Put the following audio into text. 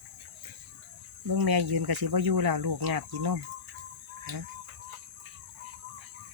เบิ่งแม่ยืนก็สิบ่อยู่แล้ว ลูกญาติกินนม นะ